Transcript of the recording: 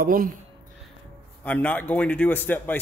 Problem. I'm not going to do a step-by-step.